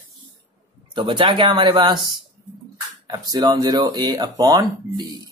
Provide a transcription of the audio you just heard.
तो बचा क्या हमारे पास? Epsilon zero A upon D.